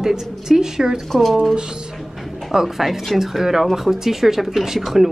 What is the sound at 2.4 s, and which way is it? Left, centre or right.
Speech, centre.